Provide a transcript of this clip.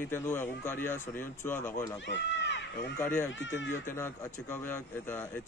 Egiten du egunkaria zoriontsua dagoelako. Egunkaria ekiten diotenak atsekabeak eta.